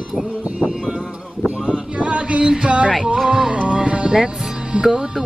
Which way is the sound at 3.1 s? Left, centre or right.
Centre.